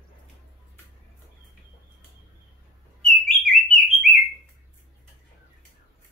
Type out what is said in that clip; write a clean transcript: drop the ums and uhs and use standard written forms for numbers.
(no speech)